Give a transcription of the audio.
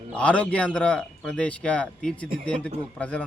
ఆరోగ్యాంధ్రప్రదేశ్గా తీర్చిదిద్దేందుకు ప్రజల.